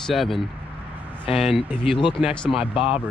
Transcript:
7. And if you look next to my bobber,